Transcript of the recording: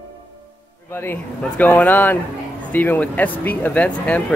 Everybody, what's going on? Steven with SB Events and